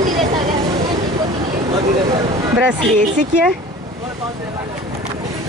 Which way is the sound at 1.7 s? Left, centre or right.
Centre.